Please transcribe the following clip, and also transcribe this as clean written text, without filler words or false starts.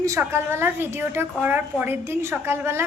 সকালবেলা ভিডিওটা করার পরের দিন সকালবেলা।